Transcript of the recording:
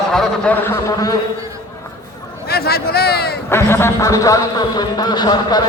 ভারতবর্ষ জুড়ে বিজেপি পরিচালিত কেন্দ্রীয় সরকারের।